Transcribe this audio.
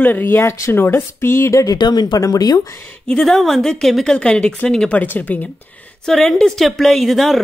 ரியாக்ஷனோட ஸ்பீடை டிட்டர்மின் பண்ண முடியும். இதுதான் வந்து கெமிக்கல் கைனடிக்ஸில் நீங்கள் படிச்சிருப்பீங்க. ஸோ ரெண்டு ஸ்டெப்பில் இதுதான்.